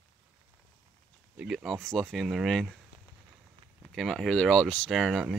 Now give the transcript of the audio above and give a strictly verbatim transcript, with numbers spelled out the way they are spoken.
They're getting all fluffy in the rain. I came out here, they're all just staring at me.